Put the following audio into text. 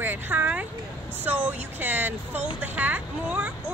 Wear it high so you can fold the hat more.